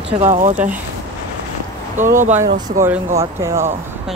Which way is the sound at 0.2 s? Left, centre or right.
Centre.